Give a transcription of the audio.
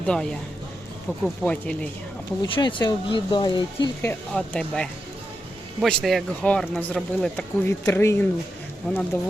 Об'їдає покупателей. А виходить, об'їдає тільки АТБ. Бачите, як гарно зробили таку вітрину. Вона доволі.